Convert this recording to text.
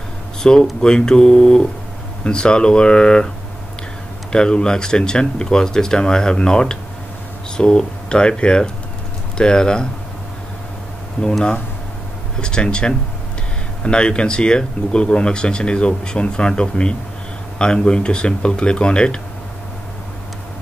So going to install our Terra Luna extension, because this time I have not. So type here Terra Luna extension, and now you can see here Google Chrome extension is shown in front of me. I am going to simple click on it.